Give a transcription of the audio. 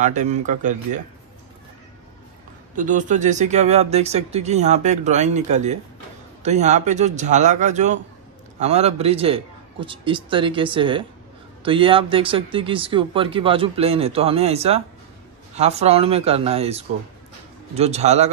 8 mm का कर दिया। तो दोस्तों जैसे कि अभी आप देख सकते हो कि यहाँ पे एक ड्राइंग निकाली है। तो यहाँ पे जो झाला का जो हमारा ब्रिज है कुछ इस तरीके से है। तो ये आप देख सकते हैं कि इसके ऊपर की बाजू प्लेन है, तो हमें ऐसा हाफ राउंड में करना है इसको। जो झाला का।